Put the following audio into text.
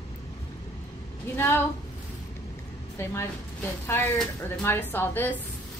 You know, they might have been tired, or they might have saw this.